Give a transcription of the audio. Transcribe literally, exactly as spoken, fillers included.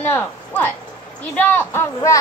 No. What? You don't unwrap.